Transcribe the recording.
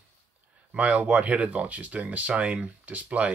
Male white-headed vultures doing the same display.